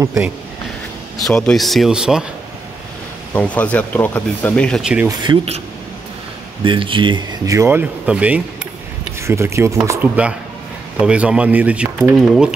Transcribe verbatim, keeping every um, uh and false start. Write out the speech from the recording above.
Não tem. Só dois selos só. Vamos fazer a troca dele também. Já tirei o filtro dele de, de óleo também. Esse filtro aqui eu vou estudar. Talvez uma maneira de pôr um outro.